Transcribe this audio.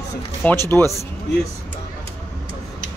Fonte duas. Isso.